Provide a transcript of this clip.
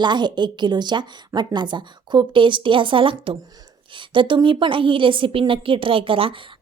आहे 1 किलोच्या मटणाचा. खूप टेस्टी असा लागतो. तर तुम्ही पण ही रेसिपी नक्की ट्राय करा.